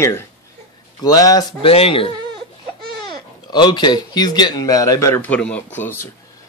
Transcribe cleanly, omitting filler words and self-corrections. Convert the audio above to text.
Glass banger. Okay, he's getting mad. I better put him up closer.